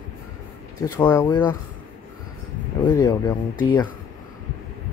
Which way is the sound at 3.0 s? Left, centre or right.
Centre.